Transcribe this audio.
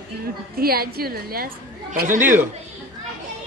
Tía chulo le hace. ¿Está encendido?